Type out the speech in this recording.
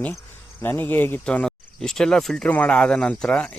ನನಗೆ ಹೇಗಿತ್ತು ಅನ್ನೋದು ಇಷ್ಟೆಲ್ಲ ಫಿಲ್ಟ್ರ್ ಮಾಡಾದ ನಂತರ.